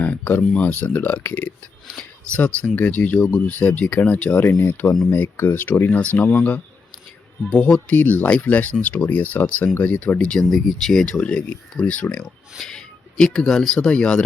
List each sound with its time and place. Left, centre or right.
0.0 s a sound: left
0.5 s speech: left
2.4 s speech: centre
4.4 s speech: left
10.2 s speech: centre
11.0 s speech: centre